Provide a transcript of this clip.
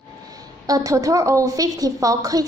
A total of 54 quick